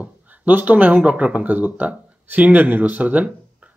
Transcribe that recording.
दोस्तों, मैं हूं doctor Pankaj Gupta, senior neurosurgeon.